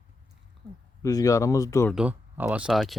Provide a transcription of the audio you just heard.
Rüzgarımız durdu. Hava sakin.